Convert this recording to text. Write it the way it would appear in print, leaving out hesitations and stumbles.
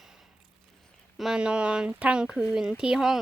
มานอนทั้งคืนที่ห้อง